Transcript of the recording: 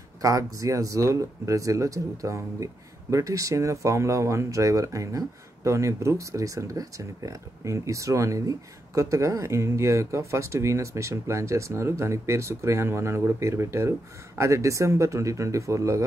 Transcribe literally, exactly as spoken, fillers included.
కాక్సియా జోల్ బ్రెజిల్లో జరుగుతూ ఉంది. బ్రిటిష్ చెందిన formula one driver అయిన టోనీ బ్రూక్స్ రీసెంట్గా చనిపోయారు. ఇస్రో అనేది కొత్తగా ఇండియా యొక్క first Venus machine plan చేస్తున్నారు. దానికి పేరు శుక్రయాన్ వన్ అని కూడా పేరు పెట్టారు. అది December twenty twenty ఫోర్లోగా.